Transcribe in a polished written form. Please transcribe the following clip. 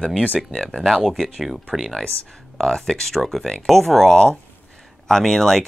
The music nib, and that will get you pretty nice thick stroke of ink. Overall, I mean, like,